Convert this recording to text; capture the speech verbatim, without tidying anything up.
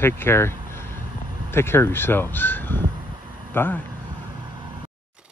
Take care. Take care of yourselves. Bye.